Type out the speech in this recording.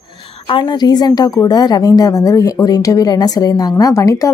ஆனால் ரீசெண்டாக கூட ரவீந்தர் வந்து ஒரு இன்டர்வியூவில் என்ன சொல்லியிருந்தாங்கன்னா, வனிதா.